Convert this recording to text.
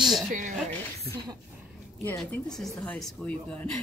The trainer works. Yeah, I think this is the highest score you've gotten.